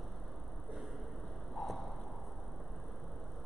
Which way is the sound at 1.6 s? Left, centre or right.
Centre.